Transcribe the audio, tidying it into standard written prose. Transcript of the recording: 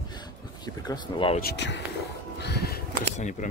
Какие прекрасные лавочки. Кажется, они прям